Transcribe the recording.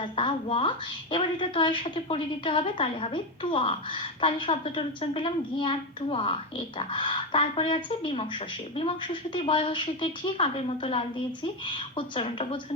তা ওয়া, এবার এটা তয়ের সাথে পড়িয়ে দিতে হবে, তাহলে হবে তুয়া। তাহলে শব্দটার উচ্চারণ পেলাম জ্ঞাতুয়া এটা। তারপরে আছে বিমক শশী। বিমক শশীতে বয়হস্যতে ঠিক আগের মতো লাল দিয়েছি, উচ্চারণটা বোঝানোর।